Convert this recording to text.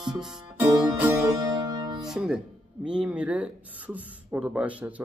Sus, do, do. Şimdi mi, mi, re, sus. Orada baş işareti var.